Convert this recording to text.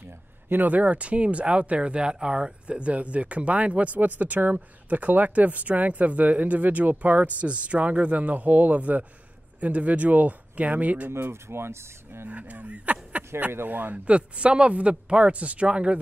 You know, there are teams out there that are the combined, what's the term? The collective strength of the individual parts is stronger than the whole of the individual gamete. Removed once and carry the one. The sum of the parts is stronger.